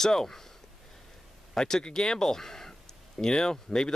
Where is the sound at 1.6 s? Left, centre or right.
Left.